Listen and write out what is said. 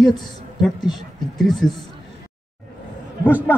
Jetzt praktisch in Crisis. Muss man.